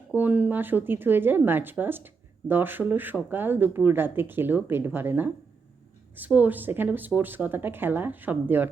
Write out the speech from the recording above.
কোন মাস অতীত হয়ে যায়? March past. 10 হলো সকাল দুপুর রাতে খেলেও পেট ভরে না। স্পোর্টস, এখানে স্পোর্টস কথাটা খেলা শব্দে অর্থ।